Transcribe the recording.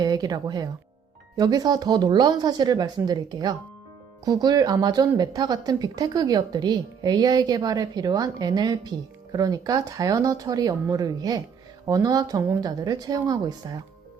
계획이라고 해요. 여기서 더 놀라운 사실을 말씀드릴게요. 구글, 아마존, 메타 같은 빅테크 기업들이 AI 개발에 필요한 NLP, 그러니까 자연어 처리 업무를 위해 언어학 전공자들을 채용하고 있어요.